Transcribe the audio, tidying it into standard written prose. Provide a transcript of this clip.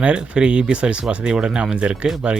Free EB service வசதியுடனே அமைஞ்சிருக்கு. பாருங்க.